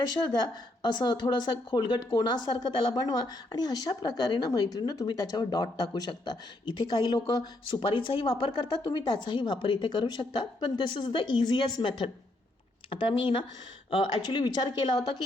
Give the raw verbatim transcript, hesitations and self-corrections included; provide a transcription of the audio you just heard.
Pressure द्या, असं थोडंसं खोलगट कोनासारखं त्याला बनवा आणि अशा प्रकारे ना मैत्रिणी तुम्ही त्याच्यावर डॉट टाकू शकता. इथे काही लोक सुपारीचाही वापर करतात, तुम्ही त्याचाही वापर इथे करू शकता, पण this is the easiest method. आता मी ना ॲक्च्युली विचार केला होता की.